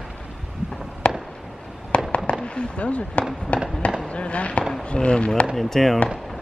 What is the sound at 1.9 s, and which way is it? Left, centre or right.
Fireworks, left.